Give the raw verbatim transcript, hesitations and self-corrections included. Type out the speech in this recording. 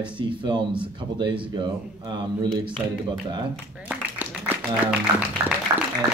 C Films a couple days ago. I'm really excited about that. Um,